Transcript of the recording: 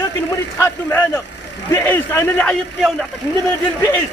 لكن هما اللي تقاتلوا معانا. BS أنا اللي عيطت ليها ونعطيك النمرة ديال BS.